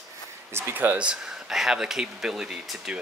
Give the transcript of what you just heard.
is because I have the capability to do